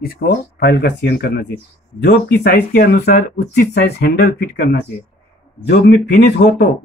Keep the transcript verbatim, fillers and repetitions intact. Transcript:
इसको फाइल का चयन करना चाहिए। जॉब की साइज के अनुसार उचित size handle fit करना चाहिए। जॉब में फिनिश हो तो।